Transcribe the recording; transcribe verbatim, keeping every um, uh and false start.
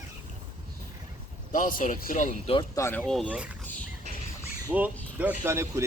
Daha sonra kralın dört tane oğlu bu dört tane kule.